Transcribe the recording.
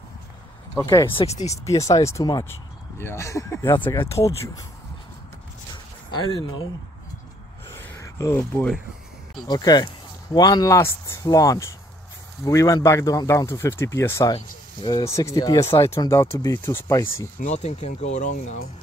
Okay, 60 PSI is too much. Yeah. Jacek, I told you. I didn't know. Oh boy. Okay, one last launch. We went back down to 50 PSI. 60 PSI turned out to be too spicy. Nothing can go wrong now.